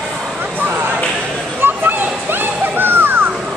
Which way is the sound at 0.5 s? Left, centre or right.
Right.